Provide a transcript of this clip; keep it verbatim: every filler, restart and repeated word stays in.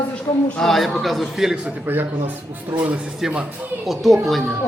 А, я показую Феліксу, типу, як у нас устроєна система отоплення.